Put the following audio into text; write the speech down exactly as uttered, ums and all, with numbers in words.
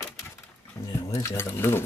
Now, where's the other little